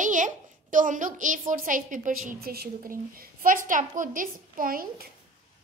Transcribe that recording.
नहीं है तो हम लोग A4 size paper sheet से शुरू करेंगे। फर्स्ट आपको this point.